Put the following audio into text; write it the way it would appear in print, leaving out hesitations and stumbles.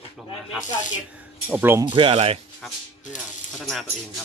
อบรมมาครับ อบรมเพื่ออะไร ครับ เพื่อพัฒนาตัวเองครับ